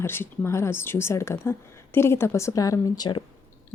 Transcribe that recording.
మహారాజు చూశాడు కదా, తిరిగి తపస్సు ప్రారంభించాడు.